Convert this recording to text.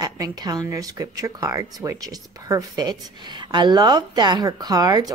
Advent calendar scripture cards, which is perfect. I love that her cards.